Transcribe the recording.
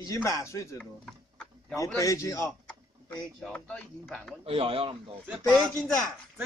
1斤半水最多，100斤啊，100斤。要不到1斤半，我。哎呀，要那么多。 100斤噻。